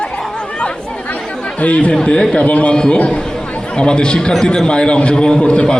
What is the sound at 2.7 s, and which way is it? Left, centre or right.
A woman's voice, left.